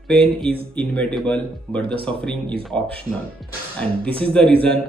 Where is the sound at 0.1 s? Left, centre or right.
Centre.